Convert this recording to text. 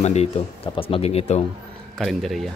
Dito. Tapos maging itong karinderya.